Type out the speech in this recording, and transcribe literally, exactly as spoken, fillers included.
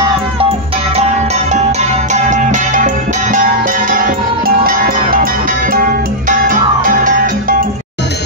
(no speech)